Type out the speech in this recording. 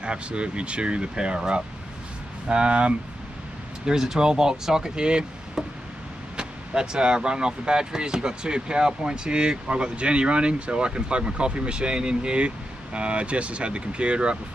Absolutely chew the power up. There is a 12-volt socket here. That's running off the batteries. You've got two power points here. I've got the Genny running, so I can plug my coffee machine in here. Jess has had the computer up.